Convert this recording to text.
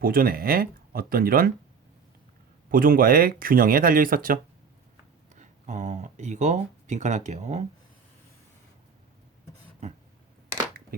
보존의 어떤 이런 보존과의 균형에 달려 있었죠. 이거 빈칸 할게요.